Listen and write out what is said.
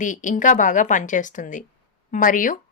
ఇంకా బాగా పనిచేస్తుంది. మరియు